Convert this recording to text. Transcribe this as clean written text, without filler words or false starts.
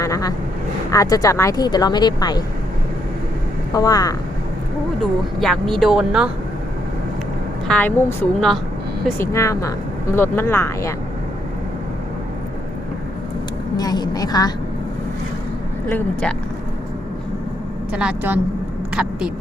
นะคะ อาจจะจัดหลายที่แต่เราไม่ได้ไป เพราะว่าอู้ดูอยากมีโดรนเนาะถ่ายมุมสูงเนาะคือสีงามอะ่ะรถมันหลายอะ่ะ เนี่ยเห็นไหมคะ เริ่มจะจราจรขัดติด